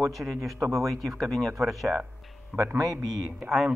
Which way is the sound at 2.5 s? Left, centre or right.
Right.